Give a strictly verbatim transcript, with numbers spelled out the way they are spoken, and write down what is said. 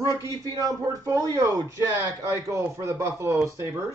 Rookie Phenom Portfolio, Jack Eichel for the Buffalo Sabres.